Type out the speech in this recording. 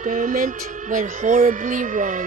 Experiment went horribly wrong.